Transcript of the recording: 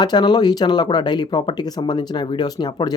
ఆ ఛానల్లో, ఈ ఛానల్లో కూడా డైలీ ప్రాపర్టీకి సంబంధించిన వీడియోస్ని అప్లోడ్.